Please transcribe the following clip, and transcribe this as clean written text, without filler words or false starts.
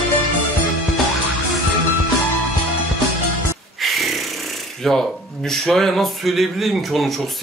Ya Büşra'ya nasıl söyleyebilirim ki onu çok